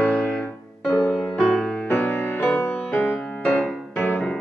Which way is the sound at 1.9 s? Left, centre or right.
Left.